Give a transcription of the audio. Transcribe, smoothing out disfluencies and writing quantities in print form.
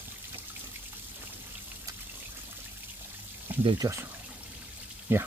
Delicioso. Ia.